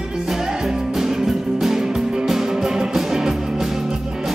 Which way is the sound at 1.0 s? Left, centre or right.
Centre.